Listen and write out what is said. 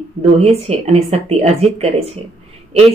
દોહે છે અને શક્તિ અર્જિત કરે છે. એ.